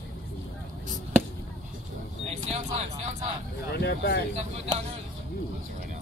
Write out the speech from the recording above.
Hey, stay on time, stay on time. Run that back. That foot down early.